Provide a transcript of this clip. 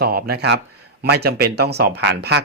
อบนะครับ ไม่จำเป็นต้องสอบผ่านภาค